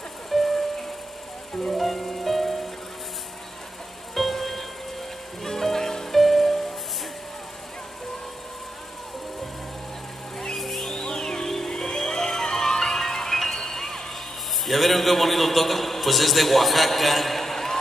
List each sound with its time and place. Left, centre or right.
0.3 s music: centre
4.1 s music: centre
10.6 s music: centre
11.1 s music: left
14.7 s a man's voice: centre